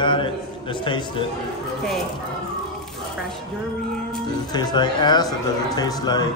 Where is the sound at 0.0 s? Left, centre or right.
Left.